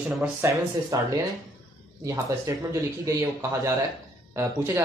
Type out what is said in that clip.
Number 7 से start ले रहे हैं। यहाँ पर स्टेटमेंट जो लिखी गई है वो कहा जा रहा है, पूछा जा